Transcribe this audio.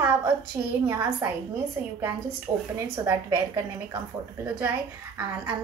Have a chain यहाँ side में, so you can just open it so that wear करने में comfortable हो जाए। And